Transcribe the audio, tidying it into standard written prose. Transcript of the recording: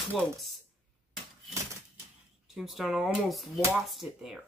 close. Tombstone almost lost it there.